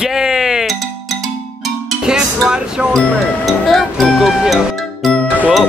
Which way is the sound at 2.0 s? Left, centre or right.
Right.